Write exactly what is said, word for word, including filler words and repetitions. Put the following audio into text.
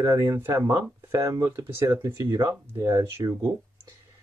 In femman. fem multiplicerat med fyra, det är tjugo.